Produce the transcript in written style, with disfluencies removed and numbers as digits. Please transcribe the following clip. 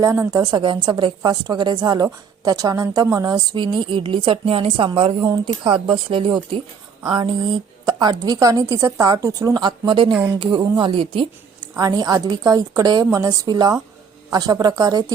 आल्यानंतर सगळ्यांचं ब्रेकफास्ट वगैरे झालं. त्याच्यानंतर मनस्वीनी इडली चटणी आणि सांबार घेऊन ती खात बसलेली होती आणि आद्विकाने तिचं ताट उचलून आतमध्ये नेऊन घेऊन आली होती आणि आद्विका इकडे मनस्वीला अशा प्रकारे.